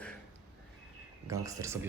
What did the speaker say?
Gangster sobie.